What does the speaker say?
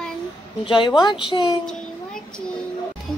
Enjoy watching! Enjoy watching.